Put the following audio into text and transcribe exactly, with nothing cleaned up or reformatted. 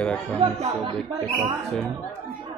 একাংশ দেখতে পাচ্ছেন।